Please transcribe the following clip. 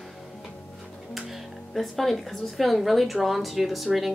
That's funny because I was feeling really drawn to do this reading.